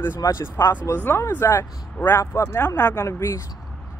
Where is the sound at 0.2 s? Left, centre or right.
Left.